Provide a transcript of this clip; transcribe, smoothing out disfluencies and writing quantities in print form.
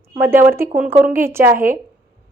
मध्यावरती खून करून घ्यायची आहे.